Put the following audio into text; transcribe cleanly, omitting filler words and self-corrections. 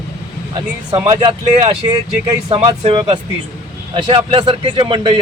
आणि समाजातले असे जे काही समाजसेवक असतील, असे आपल्यासारखे जे मंडळी.